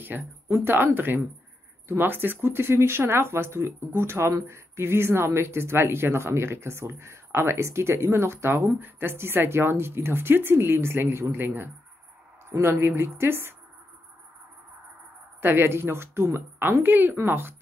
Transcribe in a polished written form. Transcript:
Unter anderem. Du machst das Gute für mich schon auch, was du gut haben, bewiesen haben möchtest, weil ich ja nach Amerika soll. Aber es geht ja immer noch darum, dass die seit Jahren nicht inhaftiert sind, lebenslänglich und länger. Und an wem liegt es? Da werde ich noch dumm angemacht.